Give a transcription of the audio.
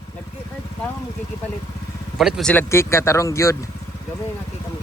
Nagkita tama mo kikipalit. Palit mo sila cake nga tarong gyud. Gamay nga cake ang.